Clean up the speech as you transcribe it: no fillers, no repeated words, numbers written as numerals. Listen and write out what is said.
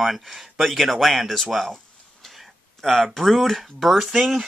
But you get a land as well. Brood Birthing.